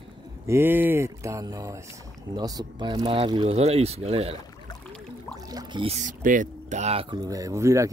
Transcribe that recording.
Eita, nós. Nosso pai é maravilhoso. Olha isso, galera. Que espetáculo, velho. Vou virar aqui.